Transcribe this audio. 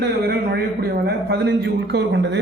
விரல் நுழையக்கூடிய வலை, 15 உள்கவர் கொண்டது.